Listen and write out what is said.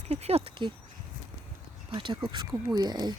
Jakie kwiatki. Patrz, jak obskubuje, ej.